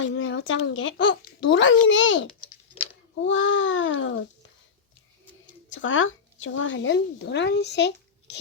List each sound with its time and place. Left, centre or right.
0.0 s a child's voice: left
5.7 s speech: left